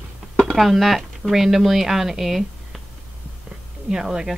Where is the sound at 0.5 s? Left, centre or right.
Centre.